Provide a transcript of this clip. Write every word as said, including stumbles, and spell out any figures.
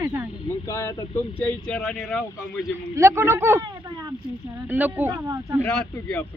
मग काय आता तुमच्या विचाराने राहू का म्हणजे मग? नको नको नको. राहतो की आपण.